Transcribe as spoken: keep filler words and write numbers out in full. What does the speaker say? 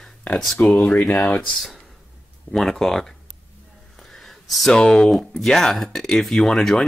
At school right now, it's one o'clock. So yeah, if you wanna join